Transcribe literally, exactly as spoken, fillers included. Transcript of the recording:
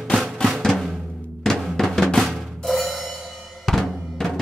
(no speech)